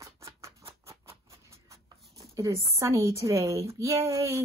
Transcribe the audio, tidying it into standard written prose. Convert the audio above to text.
It is sunny today. Yay!